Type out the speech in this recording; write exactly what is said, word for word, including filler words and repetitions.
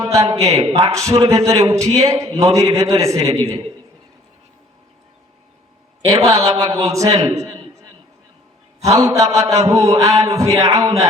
সন্তানকে বাক্সর ভেতরে উঠিয়ে নদীর ভেতরে ছেড়ে দিবে। এরপর আল্লাহ পাক বলছেন, ফালতাকাতাহু আলু ফিরআউনা।